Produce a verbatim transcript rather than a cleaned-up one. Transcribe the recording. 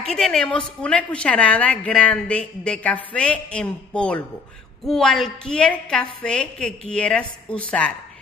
Aquí tenemos una cucharada grande de café en polvo, cualquier café que quieras usar.